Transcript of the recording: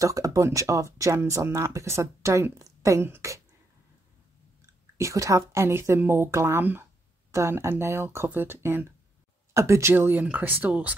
Stuck a bunch of gems on that because I don't think you could have anything more glam than a nail covered in a bajillion crystals.